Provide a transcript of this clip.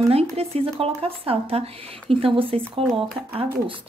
Nem precisa colocar sal, tá? Então, vocês colocam a gosto.